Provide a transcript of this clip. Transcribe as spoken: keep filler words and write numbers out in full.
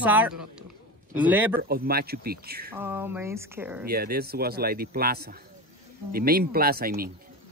Are labor of Machu Picchu. 어, main square. Yeah, this was like the plaza, the main plaza, I mean.